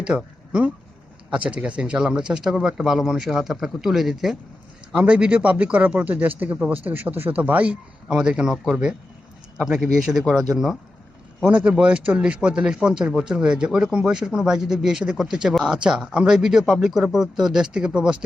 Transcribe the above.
তো? হুম, আচ্ছা ঠিক আছে, ইনশাল্লাহ আমরা চেষ্টা করবো একটা ভালো মানুষের হাতে আপনাকে তুলে দিতে। আমরা এই ভিডিও পাবলিক করার পর তো দেশ থেকে প্রবাস থেকে শত শত ভাই আমাদেরকে নক করবে আপনাকে বিয়ে শাদী করার জন্য। অনেকের বয়স 40, 45, 50 বছর হয়ে যায়, ওইরকম বয়সের কোনো ভাই যদি বিয়ে শাদী করতে চায়। আচ্ছা, আমরা এই ভিডিও পাবলিক করার পর তো দেশ থেকে প্রবাস থেকে।